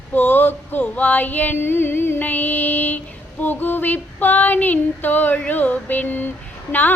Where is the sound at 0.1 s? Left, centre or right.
Left.